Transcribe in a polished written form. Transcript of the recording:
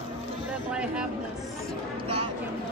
That I have this.